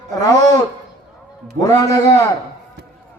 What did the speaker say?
Raut, Burhanagar.